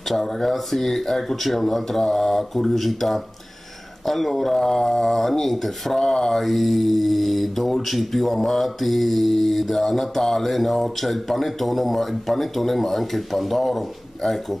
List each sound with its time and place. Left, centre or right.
0.1 s speech: centre
5.9 s a sound: left
6.3 s speech: centre